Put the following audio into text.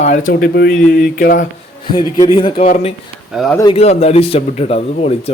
ആഴ്ച പോയി ഇരിക്കടാ ഇരിക്കടി എന്നൊക്കെ പറഞ്ഞ് അതെനിക്ക് നന്നായിട്ട് ഇഷ്ടപ്പെട്ടു കേട്ടോ. അത് പൊളിച്ച.